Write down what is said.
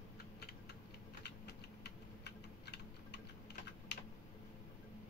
(no speech)